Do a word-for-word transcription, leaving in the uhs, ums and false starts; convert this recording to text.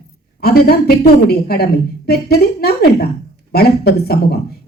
அதுதான் பெற்றோருடைய கடமை. பெற்றது நாங்கள் தான், வளர்ப்பது சமூகம்.